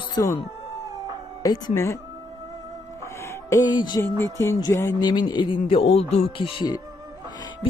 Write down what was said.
Etme. Ey cennetin cehennemin elinde olduğu kişi!